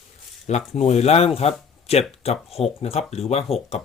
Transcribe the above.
หลักหน่วยล่างครับ 7 กับ 6 นะครับ หรือว่า 6 กับ